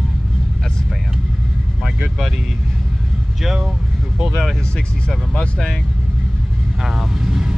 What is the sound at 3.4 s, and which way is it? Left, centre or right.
Speech, centre.